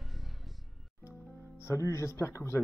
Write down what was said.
Salut, j'espère que vous allez